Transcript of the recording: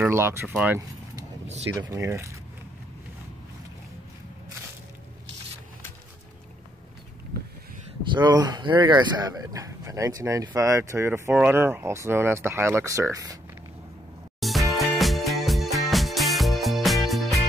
Locks are fine. I can see them from here. So there you guys have it. My 1995 Toyota 4Runner, also known as the Hilux Surf.